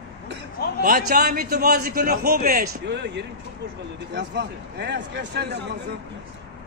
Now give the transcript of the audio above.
بچه همی تو بازی کنه خوبش. Yo yo, yerin çok boş kalıyor. Defans Enes geç sen defansa.